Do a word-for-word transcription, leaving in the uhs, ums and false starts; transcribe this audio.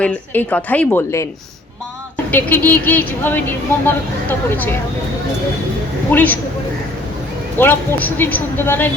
এই কথাই বললেন। ডেকে নিয়ে গিয়ে যেভাবে নির্মমভাবে হত্যা করেছে পুলিশ, ওরা পরশুদিন সন্ধ্যেবেলায়।